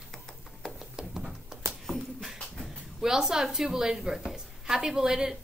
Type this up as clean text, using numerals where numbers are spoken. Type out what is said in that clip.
We also have two belated birthdays. Happy belated